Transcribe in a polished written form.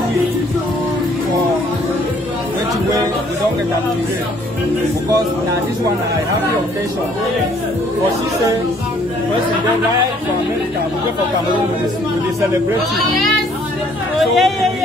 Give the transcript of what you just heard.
We for wetin wey we don get am today, because na this one na a happy occasion for see say person dey right for America, we dey for Cameroon, we dey celebrate you. So.